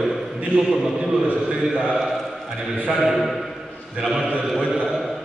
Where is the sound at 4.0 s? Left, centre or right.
Centre.